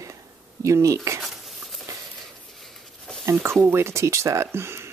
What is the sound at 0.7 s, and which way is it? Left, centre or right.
Speech, right.